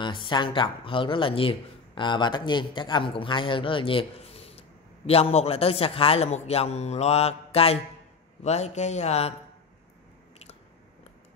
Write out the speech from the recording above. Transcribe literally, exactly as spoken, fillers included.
Sang trọng hơn rất là nhiều, à, và tất nhiên chất âm cũng hay hơn rất là nhiều. Dòng một lẻ tư sạc hai là một dòng loa cây với cái uh,